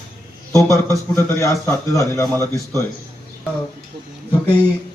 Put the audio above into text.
तो पर्पज कुठेतरी आज साध्य झालेला मला दिसतोय. जो काही.